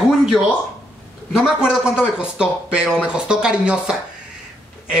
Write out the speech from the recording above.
Según yo, no me acuerdo cuánto me costó, pero me costó cariñosa.